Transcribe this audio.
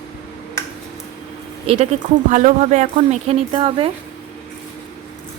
এটাকে খুব ভালোভাবে এখন মেখে নিতে হবে।